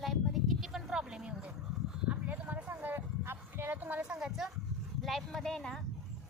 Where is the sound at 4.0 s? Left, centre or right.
Centre.